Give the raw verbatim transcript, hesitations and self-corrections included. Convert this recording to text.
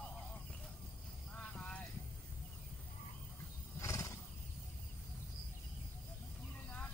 มากไอ